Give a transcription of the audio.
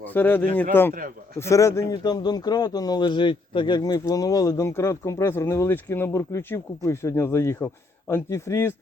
Всередині там домкрат воно лежить, так як ми і планували, домкрат, компресор, невеличкий набор ключів купив, сьогодні заїхав. Антифріз.